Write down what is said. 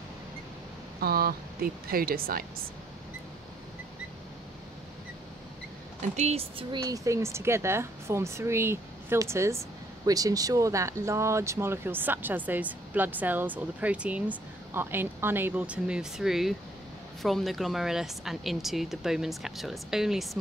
are the podocytes. And these three things together form three filters which ensure that large molecules such as those blood cells or the proteins are unable to move through from the glomerulus and into the Bowman's capsule. It's only